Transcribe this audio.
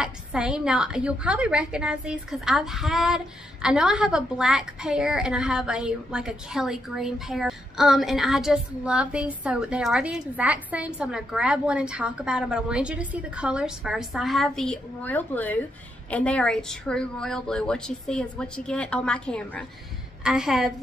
Same. Now you'll probably recognize these because I know I have a black pair and I have a Kelly green pair, and I just love these. So they are the exact same, so I'm gonna grab one and talk about them, but I wanted you to see the colors first. So I have the royal blue, and they are a true royal blue. What you see is what you get on my camera. I have